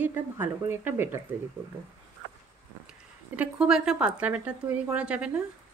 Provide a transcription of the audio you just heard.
এটা ভালো করে একটা ব্যাটার তৈরি করব। এটা খুব একটা পাতলা ব্যাটার তৈরি করা যাবে না।